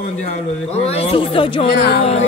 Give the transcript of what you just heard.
Sí, soy llorón.